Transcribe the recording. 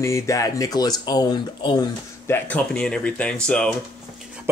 That Nicholas owned that company and everything. So, but.